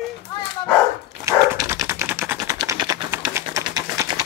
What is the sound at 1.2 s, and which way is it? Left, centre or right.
Dog, centre.